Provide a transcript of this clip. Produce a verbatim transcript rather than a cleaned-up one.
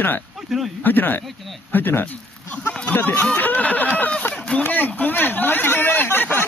ない。入ってない。入ってない。入ってない。だって。ごめん、ごめん、マジごめん。